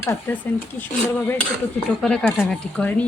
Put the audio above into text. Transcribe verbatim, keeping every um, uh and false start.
পারতেছেন কি সুন্দরভাবে ছোটো ছোটো করে কাটাকাটি করে নিয়ে।